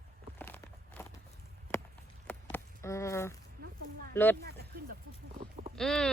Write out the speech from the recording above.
เออ เลิศ น่าจะขึ้นแบบ อืม